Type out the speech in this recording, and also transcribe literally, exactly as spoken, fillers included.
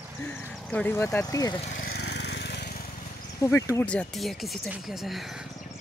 थोड़ी बहुत आती है, वो भी टूट जाती है किसी तरीके से।